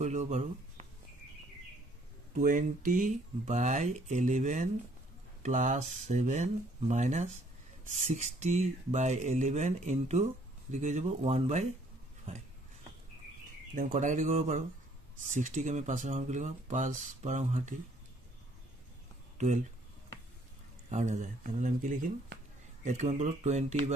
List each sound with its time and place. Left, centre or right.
0.0 s speech: right
2.3 s speech: right
13.7 s speech: right
19.3 s a sound: right
20.9 s speech: right